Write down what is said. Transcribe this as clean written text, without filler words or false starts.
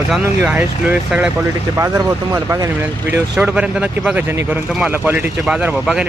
जाणून घेऊ. Highest, lowest सगळ्या क्वालिटीचे बाजारभाव तुम्हाला बघायला मिळेल. व्हिडिओ शेवटपर्यंत नक्की बघा, जेणेकरून तुम्हाला क्वालिटीचे बाजारभाव बघायला.